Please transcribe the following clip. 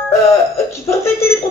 Tu peux répéter les